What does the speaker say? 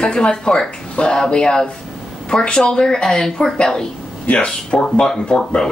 Cooking with pork. We have pork shoulder and pork belly. Yes, pork butt and pork belly.